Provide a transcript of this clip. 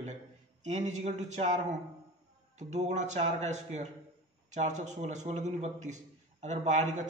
है। N is equal to 4 हो तो 2 गुणा 4 का स्क्वायर, 4 चौक 16, 16 दूनी 32। अगर बाहरी का।